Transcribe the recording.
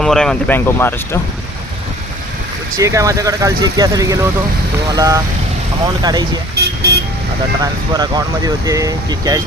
समोर आहे म्हणते bank of Maharashtra. Check आहे माझ्याकडे. काल चेक घ्यायसाठी गेलो होतो, तो मला अमाऊंट काढायची आहे. आता ट्रान्सफर अकाउंटमध्ये होते की कॅश.